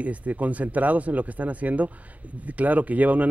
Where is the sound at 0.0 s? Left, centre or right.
Right.